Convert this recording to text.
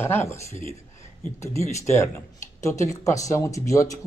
Sarava as feridas, externa. Então teve que passar um antibiótico.